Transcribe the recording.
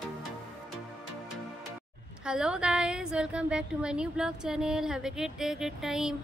Hello guys, welcome back to my new blog channel. Have a great day, great time.